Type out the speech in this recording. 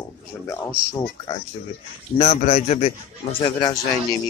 żeby oszukać, żeby nabrać, żeby może wrażenie mi.